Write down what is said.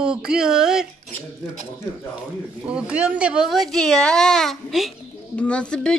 Korkuyor. Korkuyorum de babacı ya. Bu nasıl.